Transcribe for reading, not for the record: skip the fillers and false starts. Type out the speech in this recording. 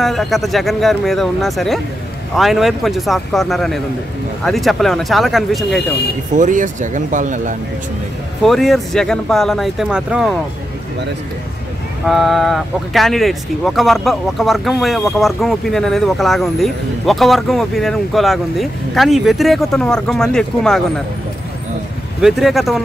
కథ జగన్ గారి మీద ఉన్నా సరే ఆయన వైపు కొంచెం సాఫ్ట్ కార్నర్ అనేది ఉంది. అది చెప్పలేమన్నా, చాలా కన్ఫ్యూజన్గా అయితే ఉంది. ఈ 4 years Jagan పాలన ఎలా అనిపించింది? 4 years Jagan పాలన అయితే మాత్రం ఒక క్యాండిడేట్స్కి ఒక వర్గం ఒపీనియన్ అనేది ఒకలాగా ఉంది, ఒక వర్గం ఒపీనియన్ ఇంకోలాగా ఉంది. కానీ ఈ వ్యతిరేకత ఉన్న వర్గం మంది ఎక్కువ మాగున్నారు. వ్యతిరేకత ఉన్న